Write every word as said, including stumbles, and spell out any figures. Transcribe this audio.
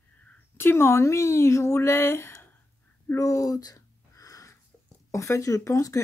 Tu m'ennuies, je voulais l'autre. En fait, je pense que